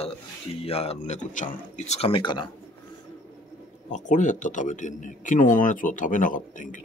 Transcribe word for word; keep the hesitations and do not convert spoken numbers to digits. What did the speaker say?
ティーアール猫ちゃん、いつかめかな。あ、これやったら食べてんね。昨日のやつは食べなかったんけど。